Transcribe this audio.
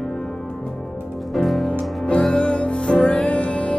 A friend.